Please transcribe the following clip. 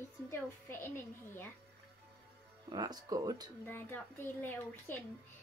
You can still fit in here. Well, that's good. And I got the little thing.